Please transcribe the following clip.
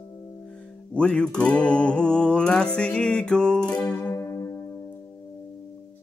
Will you go, lassie, go?